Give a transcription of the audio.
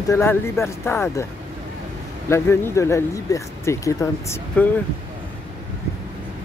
De la Libertad, l'avenue de la Liberté, qui est un petit peu.